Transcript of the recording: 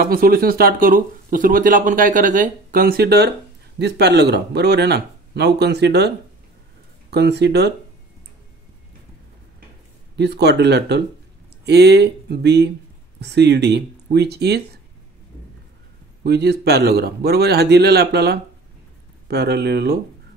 आपण solution start करू. तर सुरुवातीला आपण काय करायचं आहे? Consider this parallelogram, बरोबर आहे ना? Now consider this quadrilateral ABCD, which is parallelogram, बरोबर आहे? हा दिलेला आहे आपल्याला पॅरलेलो.